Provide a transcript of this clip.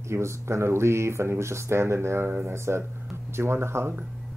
He was going to leave, and he was just standing there, and I said, "Do you want a hug?"